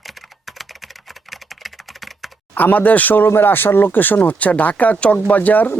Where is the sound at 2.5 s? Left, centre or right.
Left.